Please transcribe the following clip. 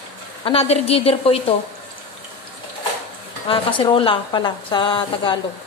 Another gider po ito. Kaserola pala sa Tagalog.